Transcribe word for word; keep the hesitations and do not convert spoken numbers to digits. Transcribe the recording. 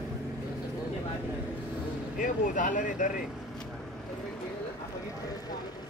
ए भाऊ, झालं रे, धर रे.